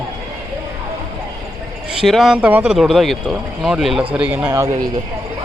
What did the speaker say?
ಶಿರಾ ಅಂತ ಮಾತ್ರ ದೊಡ್ಡದಾಗಿತ್ತು, ನೋಡಲಿಲ್ಲ ಸರಿಗಿನ್ನ ಯಾವ್ದು ಇದೆ.